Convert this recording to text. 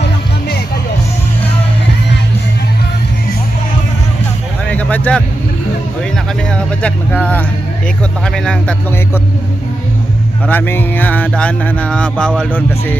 Lang kami, kayo. Kami kapadyak. Uwi na kami kapadyak. Naka-ikot na kami ng tatlong ikot. Maraming daanan na bawal doon kasi.